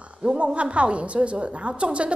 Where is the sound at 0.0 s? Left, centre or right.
Right.